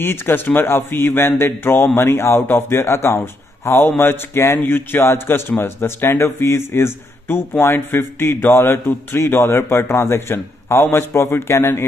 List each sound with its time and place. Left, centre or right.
0.0 s a man's voice: left